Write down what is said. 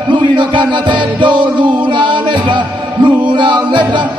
lu vinu a cannateddu, luna, lunedda, luna, lunedda,